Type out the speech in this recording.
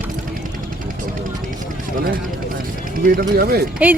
মানে তুমি এটাতে যাবে? এই।